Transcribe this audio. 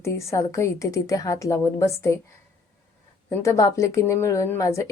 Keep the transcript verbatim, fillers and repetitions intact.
ती सारखं इथे तिथे हात लावत बसते. नंतर बापलेकीने मिळून माझं.